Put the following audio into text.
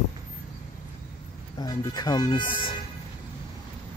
and becomes